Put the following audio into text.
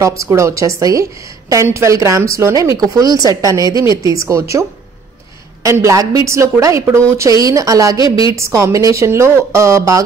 Tops కూడా వచ్చేస్తాయి. 10-12 గ్రామ్స్లోనే మీకు ఫుల్ సెట్ అనేది మీరు తీసుకోవచ్చు. అండ్ బ్లాక్ బీడ్స్లో కూడా ఇప్పుడు చైన్ అలాగే బీడ్స్ కాంబినేషన్లో బాగా.